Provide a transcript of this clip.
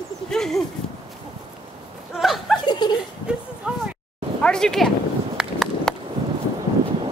This is hard. Hard as you can.